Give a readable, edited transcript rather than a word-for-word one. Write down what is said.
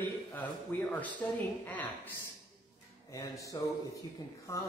We are studying Acts, and so if you can come.